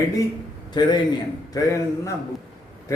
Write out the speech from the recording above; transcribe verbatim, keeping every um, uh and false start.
மெடிடெரேனியன், டெரேனியன்னா.